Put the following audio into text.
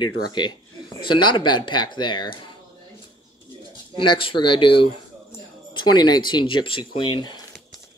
Rookie. So not a bad pack there. Next, we're going to do 2019 Gypsy Queen.